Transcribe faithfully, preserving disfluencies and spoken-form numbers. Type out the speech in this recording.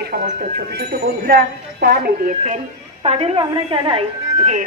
সমস্ত ছোট ছোট বন্ধুরা পা মিলিয়েছেন, তাদেরও আমরা জানাই যে।